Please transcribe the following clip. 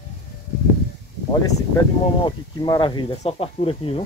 Olha esse pé de mamão aqui, que maravilha. Só fartura aqui, viu?